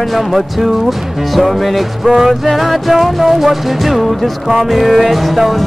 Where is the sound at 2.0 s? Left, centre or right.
Centre.